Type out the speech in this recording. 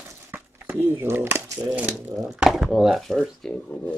It's usual for saying, Well, that first case we did.